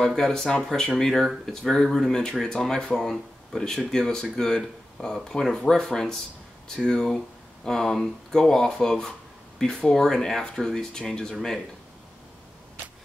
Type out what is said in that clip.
I've got a sound pressure meter. It's very rudimentary, it's on my phone, but it should give us a good point of reference to go off of before and after these changes are made.